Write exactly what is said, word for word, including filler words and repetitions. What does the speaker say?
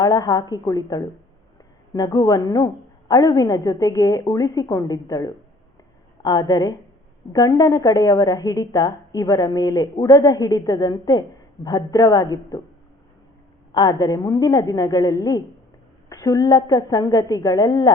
ಹಾಕಿ ಕುಳಿತಳು. ನಗುವನ್ನು ಅಳುವಿನ ಜೊತೆಗೇ ಉಳಿಸಿಕೊಂಡಿದ್ದಳು. ಆದರೆ ಗಂಡನ ಕಡೆಯವರ ಹಿಡಿತ ಇವರ ಮೇಲೆ ಉಡದ ಹಿಡಿತದಂತೆ ಭದ್ರವಾಗಿತ್ತು. ಆದರೆ ಮುಂದಿನ ದಿನಗಳಲ್ಲಿ ಕ್ಷುಲ್ಲಕ ಸಂಗತಿಗಳೆಲ್ಲ.